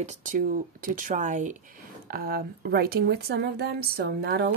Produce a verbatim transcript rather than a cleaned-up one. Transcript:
To, to try um, writing with some of them, so not all.